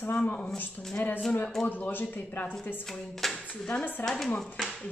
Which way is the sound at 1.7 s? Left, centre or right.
Left.